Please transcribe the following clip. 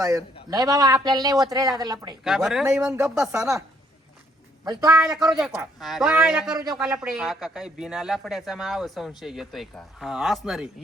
बाहेर. नाही बाबा, आपल्याला नाही होत रे दादा लपडे. होत का बरं? नाही मग गप्प बसा ना. म्हणजे तो आयला करू दे का? तो आयला करू दे का लपडे? हा का काही बिना लफड्याचा माव संशय घेतोय का? हा, असणार आहे.